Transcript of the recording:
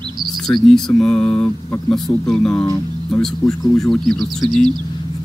Střední jsem pak nastoupil na Vysokou školu životního prostředí.